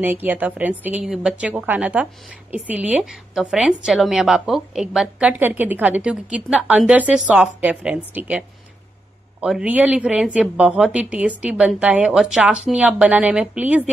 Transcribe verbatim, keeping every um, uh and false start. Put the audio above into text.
नहीं किया था फ्रेंड्स, ठीक है, क्योंकि बच्चे को खाना था इसीलिए। तो फ्रेंड्स चलो मैं अब आपको एक बार कट करके दिखा देती हूँ कि कितना अंदर से सॉफ्ट है फ्रेंड्स, ठीक है। और रियली फ्रेंड्स ये बहुत ही टेस्टी बनता है। और चाशनी आप बनाने में प्लीज।